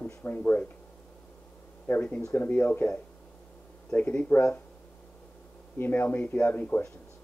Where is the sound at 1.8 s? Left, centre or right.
Left.